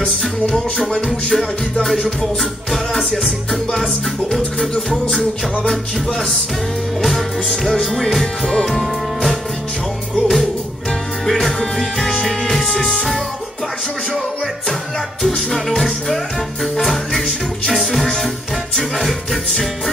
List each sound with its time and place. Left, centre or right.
0.7 s music: centre
4.6 s music: centre
7.0 s music: centre
7.4 s music: centre
11.4 s music: centre
12.3 s music: centre
12.6 s music: centre
16.7 s music: centre